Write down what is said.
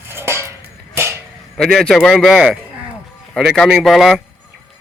Ready ஆச்சா குழம்பு? அப்படியே காமிங்க பார்க்கலாம்.